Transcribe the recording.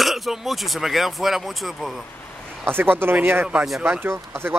Son muchos y se me quedan fuera muchos de poco. ¿Hace cuánto no venías a España, Pancho? ¿Hace cuánto?